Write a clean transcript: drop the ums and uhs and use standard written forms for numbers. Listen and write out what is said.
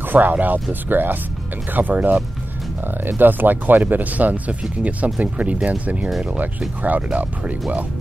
Crowd out this grass and cover it up. It does like quite a bit of sun, so if you can get something pretty dense in here, it'll actually crowd it out pretty well.